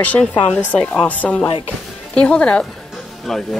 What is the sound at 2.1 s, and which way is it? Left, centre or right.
Speech, left.